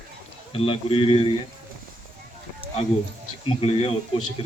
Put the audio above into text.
ಎಲ್ಲ ಗುರು ಹಿರಿಯರಿಗೆ ಹಾಗೂ ಚಿಕ್ಕ ಮಕ್ಕಳಿಗೆ, ಅವರ ಪೋಷಕರಿಗೆ.